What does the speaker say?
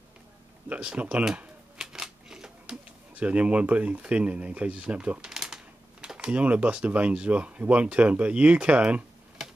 That's not gonna. So I didn't want to put anything thin in there in case it snapped off. You don't want to bust the vanes as well. It won't turn, but you can.